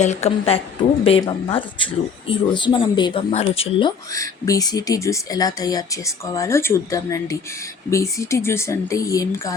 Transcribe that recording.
Welcome back to Bebamma రుచులు. ఈరోజు మనం బేబమ్మ రుచుల్లో బీసీటీ జ్యూస్ ఎలా తయారు చేసుకోవాలో చూద్దామండి. బీసీటీ జ్యూస్ అంటే ఏం కాదు.